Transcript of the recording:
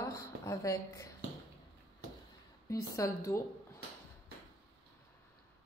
Avec une salle d'eau.